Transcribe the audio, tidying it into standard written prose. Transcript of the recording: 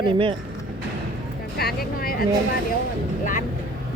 นี่แม่ กลางๆ เล็กน้อย อันนี้ว่าเดี๋ยวร้าน